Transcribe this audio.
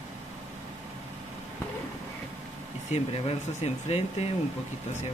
Y siempre avanzo hacia enfrente, un poquito hacia